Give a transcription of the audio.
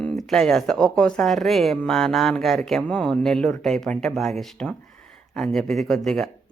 ఇట్లా చేస్తా. ఒక్కోసారి మా నాన్నగారికి ఏమో నెల్లూరు టైప్ అంటే బాగా ఇష్టం అని చెప్పి ఇది కొద్దిగా.